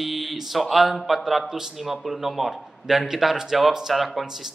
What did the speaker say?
Soal 450 nomor dan kita harus jawab secara konsisten.